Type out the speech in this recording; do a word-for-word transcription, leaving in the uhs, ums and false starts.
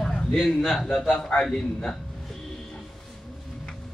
لن لتفعلن.